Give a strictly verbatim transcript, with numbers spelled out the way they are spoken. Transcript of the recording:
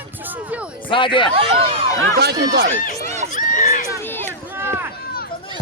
Сзади! Не дать ударить!